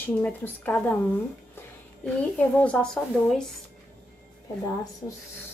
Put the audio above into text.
Centímetros cada um. E eu vou usar só dois pedaços.